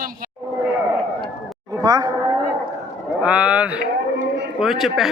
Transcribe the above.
গুফা। আর ওই হচ্ছে।